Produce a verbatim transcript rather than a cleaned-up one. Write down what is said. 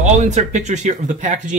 I'll insert pictures here of the packaging.